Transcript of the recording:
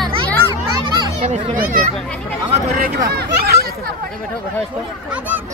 चलो इसको बैठो, बैठो, बैठो इसको।